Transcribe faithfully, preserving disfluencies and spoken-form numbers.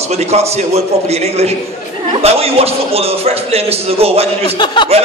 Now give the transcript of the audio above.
But they can't say a word properly in English. Like when you watch football, a French player misses a goal. Why did you miss? Well,